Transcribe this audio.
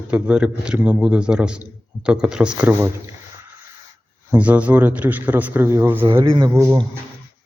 То двері потрібно буде зараз отак от розкривати. Зазор я трішки розкрив, його взагалі не було.